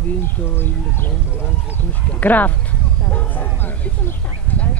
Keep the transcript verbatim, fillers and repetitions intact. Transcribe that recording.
Vinto il come si chiama? Kraft. Ci sono stata.